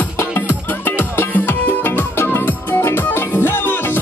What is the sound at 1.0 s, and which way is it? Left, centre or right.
Music, left.